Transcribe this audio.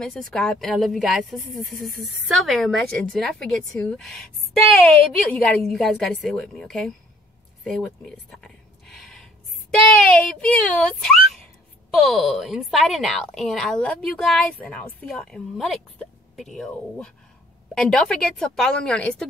And subscribe, and I love you guys so, so, so, so, so very much. And do not forget to stay beautiful. You guys gotta stay with me, okay? Stay with me this time. Stay beautiful inside and out. And I love you guys, and I'll see y'all in my next video. And don't forget to follow me on Instagram.